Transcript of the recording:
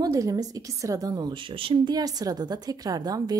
Modelimiz iki sıradan oluşuyor. Şimdi diğer sırada da tekrardan V